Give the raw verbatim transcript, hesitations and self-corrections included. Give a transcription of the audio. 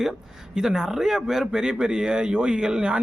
இதை நிறைய பேர் பெரிய பெரிய யோகிகள், ஞானி.